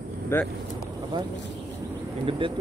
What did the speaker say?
Dek, apa? Yang gede tuh.